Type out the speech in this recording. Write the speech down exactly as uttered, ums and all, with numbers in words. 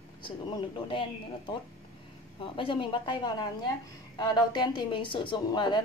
Sử dụng bằng nước đỗ đen rất là tốt. Đó, bây giờ mình bắt tay vào làm nhé. À, đầu tiên thì mình sử dụng ở đây.